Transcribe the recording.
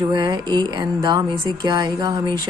जो है A N the में से क्या आएगा हमेशा?